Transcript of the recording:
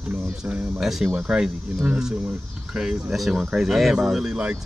You know what I'm saying? Like, that shit went crazy. You know, that shit went crazy. That shit went crazy. I never really liked.